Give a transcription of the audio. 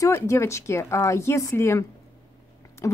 Все, девочки, если